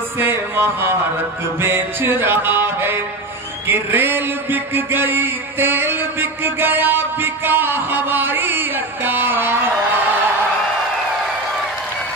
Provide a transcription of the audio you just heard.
से महारत बेच रहा है कि रेल बिक गई, तेल बिक गया, बिका हवाई अड्डा।